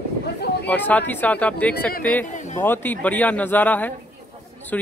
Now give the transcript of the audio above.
और साथ ही साथ आप देख सकते हैं बहुत ही बढ़िया नज़ारा है।